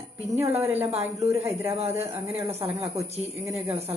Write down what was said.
പിന്നെയുള്ളവരെല്ലാം ബാംഗ്ലൂർ, ഹൈദരാബാദ് അങ്ങനെയുള്ള സ്ഥലങ്ങളാണ്, കൊച്ചി ഇങ്ങനെയൊക്കെയുള്ള സ്ഥലം.